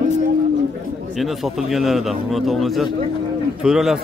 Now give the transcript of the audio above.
Yana sotilganlaridan, hurmatli obunachilar, to'ralasi.